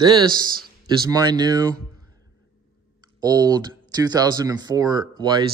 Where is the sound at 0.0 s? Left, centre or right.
Centre.